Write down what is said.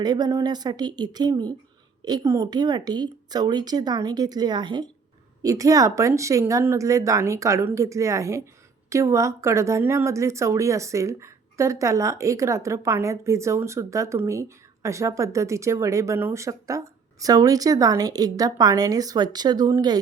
वडे बनवण्यासाठी इथे मी एक मोठी वाटी चवळीचे दाणे घेतले आहे. इथे आपण शेंगांमधले दाणे काढून घेतले आहे किंवा कडधान्यामधली चवळी असेल तर त्याला एक रात्र पाण्यात भिजवूनसुद्धा तुम्ही अशा पद्धतीचे वडे बनवू शकता. चवळीचे दाणे एकदा पाण्याने स्वच्छ धुवून घ्यायचे.